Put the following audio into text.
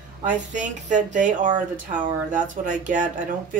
I think that they are the Tower. That's what I get. I don't feel